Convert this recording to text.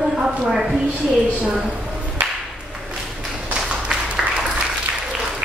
Of our appreciation.